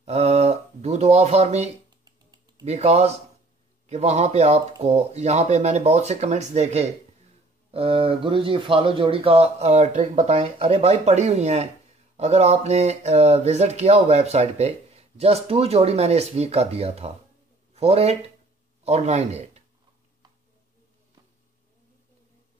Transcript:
Do dua for me because कि वहाँ पे आपको, यहाँ पे मैंने बहुत से कमेंट्स देखे, गुरुजी फॉलो जोड़ी का ट्रिक बताएं। अरे भाई पड़ी हुई हैं, अगर आपने विज़िट किया हो वेबसाइट पे, जस्ट 2 जोड़ी मैंने इस वीक का दिया था, 48 और 98।